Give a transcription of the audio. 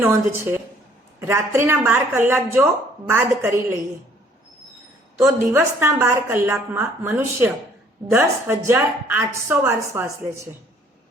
નોંધ છે, રાત્રિના 12 કલાક જો બાદ કરી લઈએ તો દિવસના 12 કલાકમાં મનુષ્ય 10,800 વાર શ્વાસ લે છે.